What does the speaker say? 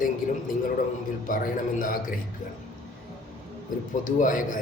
എന്തെങ്കിലും നിങ്ങളുടെ മുമ്പിൽ പറയണമെന്ന് ആഗ്രഹിക്കുകയാണ്. ഒരു പൊതുവായ കാര്യം.